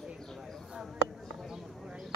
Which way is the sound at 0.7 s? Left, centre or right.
Centre.